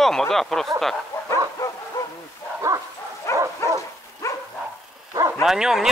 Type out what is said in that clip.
Да, просто так. На нем нет.